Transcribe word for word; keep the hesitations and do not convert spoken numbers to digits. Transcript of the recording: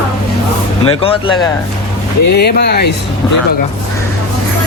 मेरे को मत लगा. हे बघा गाईस, हे बघा.